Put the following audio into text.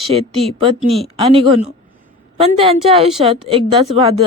शेती, पत्नी आणि गणू. पण त्यांच्या आयुष्यात एकदाच वादळ.